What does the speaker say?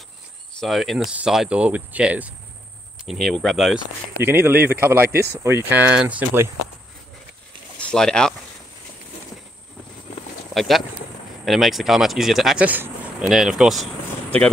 So in the side door with the chairs, in here we'll grab those. You can either leave the cover like this, or you can simply slide it out like that, and it makes the car much easier to access. And then of course to go